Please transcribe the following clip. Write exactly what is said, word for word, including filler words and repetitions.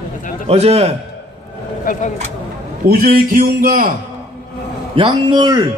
어제 우주의 기운과 약물.